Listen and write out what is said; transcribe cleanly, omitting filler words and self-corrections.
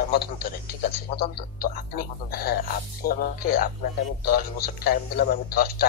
মতান্তরে, ঠিক আছে। মতান্তর। তো আপনি, হ্যাঁ, আপনি আমাকে, আপনাকে আমি 10 বছর টাইম দিলাম, আমি 10টা।